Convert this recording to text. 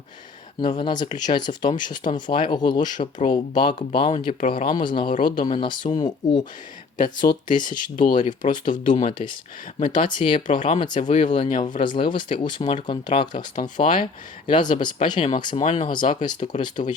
Новина заключається в тому, що STON.fi оголошує про Bug Bounty програму з нагородами на суму у 500 тисяч доларів. Просто вдумайтесь. Мета цієї програми – це виявлення вразливостей у смарт-контрактах STON.fi для забезпечення максимального захисту користувачів.